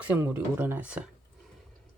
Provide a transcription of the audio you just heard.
녹색물이 우러나서.